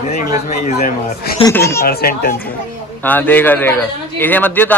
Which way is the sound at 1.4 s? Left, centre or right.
Centre.